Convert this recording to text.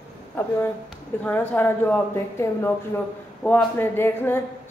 अब मैं दिखाना सारा जो आप देखते हैं व्लॉग वो आपने देखना है।